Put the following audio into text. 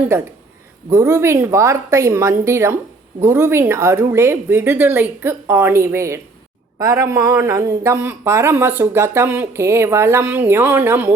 குருவின் வார்த்தை மந்திரம், குருவின் அருளே விடுதலைக்கு ஆணிவேர். பரமானந்தம் பரமசுகதம் கேவலம் ஞானம்.